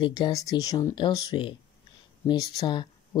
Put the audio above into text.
The gas station elsewhere. Mr.